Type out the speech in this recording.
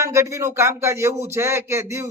ગઢવીનું કામકાજ એવું છે કે દીવ.